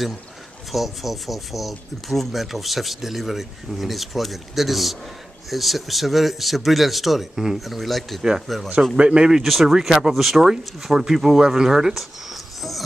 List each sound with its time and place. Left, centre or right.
0.7 s speech: centre
8.2 s speech: centre
9.4 s speech: centre